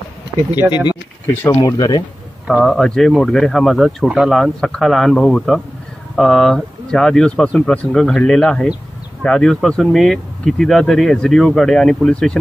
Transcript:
किती? केशव मोटघरे. अजय मोटघरे हा माझा छोटा लहान सख्खा लहान भाऊ होता. ज्या दिवसपासून प्रसंग घडलेला आहे त्या दिवसपासून मी कितीदा तरी SDOकडे आणि पोलीस स्टेशन.